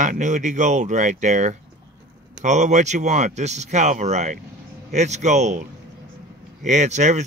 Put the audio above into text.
Continuity gold right there. Call it what you want. This is Cavorite. It's gold. It's everything.